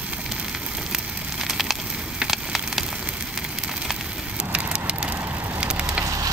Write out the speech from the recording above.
(no speech)